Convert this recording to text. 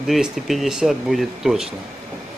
250 будет точно.